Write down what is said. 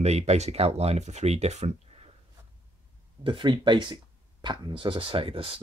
The basic outline of the three basic patterns. As I say, there's